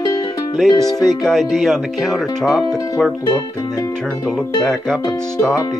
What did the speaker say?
Laid his fake ID on the countertop. The clerk looked and then turned to look back up and stopped. He